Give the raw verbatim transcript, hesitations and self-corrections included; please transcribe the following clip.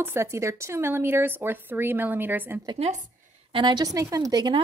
That's either two millimeters or three millimeters in thickness. And I just make them big enough.